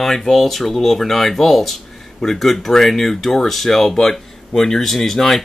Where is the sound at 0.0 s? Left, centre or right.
Centre.